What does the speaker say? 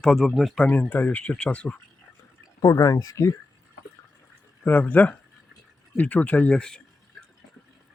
Podobność pamięta jeszcze czasów pogańskich, prawda? I tutaj jest.